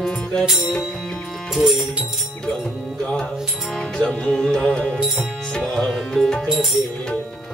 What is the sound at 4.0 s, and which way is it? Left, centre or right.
Music, centre.